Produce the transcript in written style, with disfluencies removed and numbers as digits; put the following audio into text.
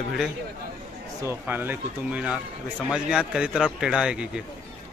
भीड़े। So finally Qutub Minar अभी समझ नहीं आत कदी तरफ टेढ़ा है कि।